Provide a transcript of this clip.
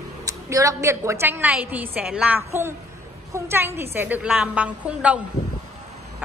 Điều đặc biệt của tranh này thì sẽ là khung. Khung tranh thì sẽ được làm bằng khung đồng.